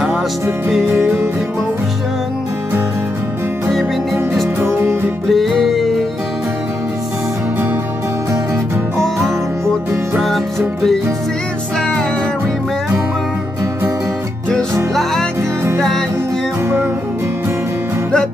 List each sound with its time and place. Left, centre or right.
3.7 s music: centre
4.6 s music: right
5.3 s music: centre
8.9 s music: centre